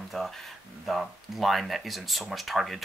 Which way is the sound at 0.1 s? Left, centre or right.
Centre.